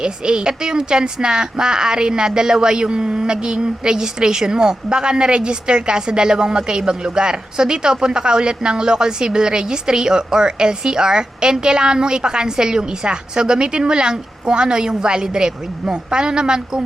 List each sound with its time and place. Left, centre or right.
0.0 s a woman's voice: right